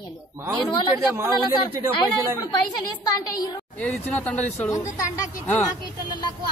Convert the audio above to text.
నేను వాళ్ళకి చెప్పుకున్నా సార్. అయినా ఇప్పుడు పైసలు ఇస్తా అంటే ఏది ఇచ్చినా తండలు ఇస్తాడు. ముందు తండాకి.